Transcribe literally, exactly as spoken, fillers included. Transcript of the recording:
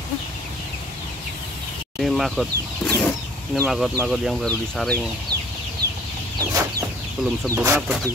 Ini maggot, ini maggot-maggot yang baru disaring, belum sempurna bersih.